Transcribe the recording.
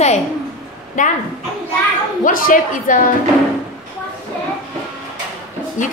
Say, Dan, what shape is a? You.